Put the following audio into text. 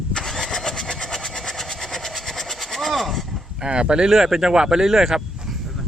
ไปเรื่อยๆเป็นจังหวะไปเรื่อยๆครับ